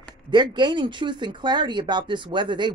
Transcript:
They're gaining truth and clarity about this, whether they